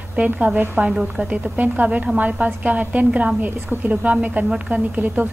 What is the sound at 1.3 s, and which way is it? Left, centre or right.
A woman's voice, right.